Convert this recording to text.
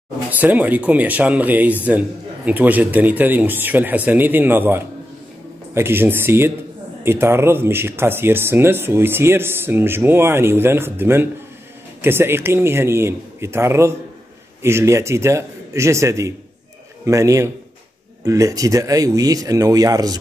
Ssalamu ɛlikum, iɛcaren-nneɣ iɛizzen. Netwajad danita di lmustecfa Lḥasani di Nnaḍur. Ak ijjen ssiyed itɛerreḍ mic iqqas yires-nnes u s yires n mejmuɛa n yiwdan xeddmen كسائقين مهنيين. Itɛerreḍ ij n liɛtida jasadi. Mani liɛtida-a yiwi-t annahu yarreẓ.